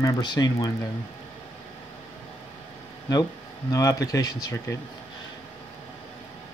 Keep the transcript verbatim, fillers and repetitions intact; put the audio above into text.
Remember seeing one though. Nope, no application circuit.